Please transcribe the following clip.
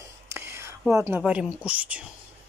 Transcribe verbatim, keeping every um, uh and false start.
Ладно, варим кушать.